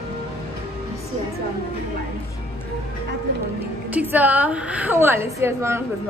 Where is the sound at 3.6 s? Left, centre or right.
Centre.